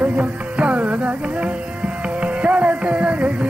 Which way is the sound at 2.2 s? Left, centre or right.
Right.